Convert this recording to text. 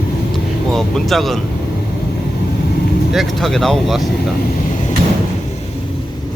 뭐 문짝은 깨끗하게 나온 것 같습니다.